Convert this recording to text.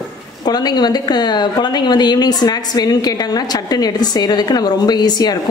குழந்தைங்க வந்து evening snacks வேணும்னு கேட்டாங்கன்னா சட்டுன்னு எடுத்து செய்கிறதுக்கு நம்ம ரொம்ப ஈஸியாக இருக்கும்.